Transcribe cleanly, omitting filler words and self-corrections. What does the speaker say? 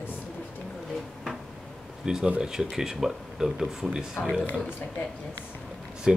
Lifting her leg. This is not the actual cage, but the foot is here. The foot is like that, yes. Same.